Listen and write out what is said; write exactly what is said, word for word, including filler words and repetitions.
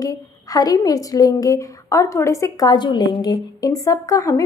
हरी मिर्च लेंगे और थोड़े से काजू लेंगे। इन सब का हमें।